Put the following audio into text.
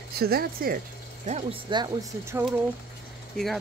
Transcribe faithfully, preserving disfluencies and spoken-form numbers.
So that's it. That was that was the total. You got.